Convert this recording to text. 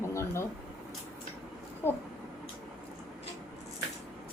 കണ്ടോ? ഓ.